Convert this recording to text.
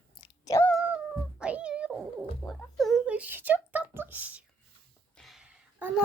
Ay, çok tatlış. Ana.